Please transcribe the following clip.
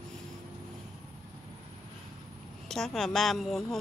Chắc là 3-4 hôm.